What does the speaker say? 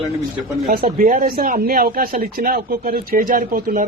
మీకు చెప్పాను కదా. సార్, బీఆర్ఎస్ అన్ని అవకాశాలు ఇచ్చినా ఒక్కొక్కరు చేజారిపోతున్నారు.